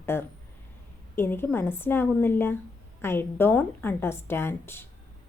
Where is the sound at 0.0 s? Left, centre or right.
Centre.